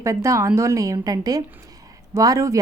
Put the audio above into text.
పెద్ద ఆందోళన ఏమిటంటే వారు.